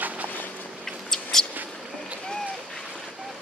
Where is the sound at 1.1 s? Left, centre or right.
Centre.